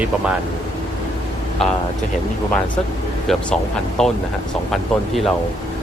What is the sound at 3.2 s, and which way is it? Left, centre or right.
Speech, centre.